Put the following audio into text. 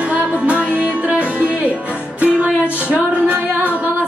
В моей трахее, ты моя черная.